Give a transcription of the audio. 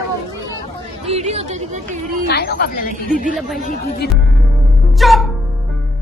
TD होते तिकडे, TD. काय नको आपल्याला? दीदीला पाहिजे, दीदी.